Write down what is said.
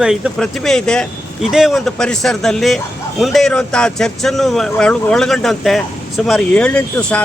ಇದು ಪ್ರತಿಭೆ ಇದೆ. ಇದೇ ಒಂದು ಪರಿಸರದಲ್ಲಿ ಮುಂದೆ ಇರುವಂಥ ಚರ್ಚನ್ನು ಒಳಗೊಂಡಂತೆ ಸುಮಾರು 7-8 ಸಾವಿರ.